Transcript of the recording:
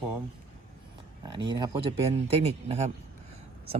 ผม อันนี้นะครับก็จะเป็นเทคนิคนะครับ